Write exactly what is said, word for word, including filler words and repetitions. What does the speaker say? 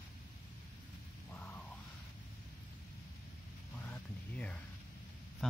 Wow. What happened here?